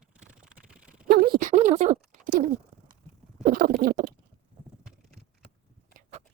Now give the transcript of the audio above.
야, 원영이! 원영이가 나왔어요. 드디어 원영이.